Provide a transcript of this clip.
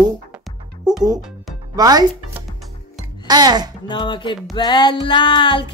Vai. No, ma che bella!